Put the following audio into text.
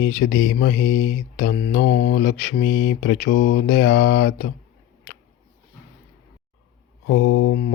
च धीमहि तन्नो लक्ष्मी प्रचोदयात्। ॐ।